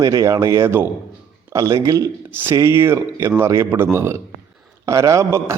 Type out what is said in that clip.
നിരയാണ് ഏദോം അല്ലെങ്കിൽ സേയീർ എന്നറിയപ്പെടുന്നത്. അരാബക്.